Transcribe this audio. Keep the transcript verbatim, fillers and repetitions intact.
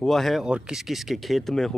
हुआ है और किस किस के खेत में हुआ।